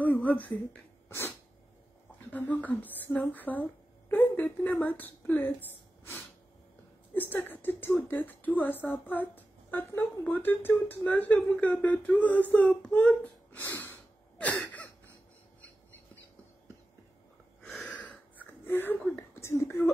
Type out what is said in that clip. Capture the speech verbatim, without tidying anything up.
Uyu wabvepi? Pamanga musina mufaro, ndoendepi nematriplets? Isu takati till death do us apart, hatina kumboti till Tinashe Mugabe do us apart. Saka nyaya yangu ndekuti ndipewo.